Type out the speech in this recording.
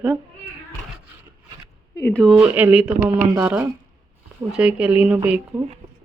ಇದು ಎಲೆ ತೊಗೊಂಬಂದಾರ, ಪೂಜೆಗೆ ಎಲಿನೂ ಬೇಕು.